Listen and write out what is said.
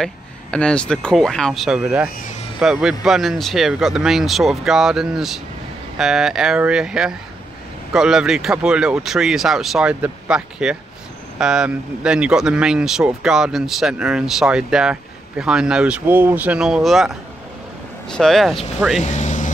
And there's the courthouse over there. But with Bunnens here, we've got the main sort of gardens area here. Got a lovely couple of little trees outside the back here. Then you've got the main sort of garden centre inside there, behind those walls and all of that. So yeah, it's pretty.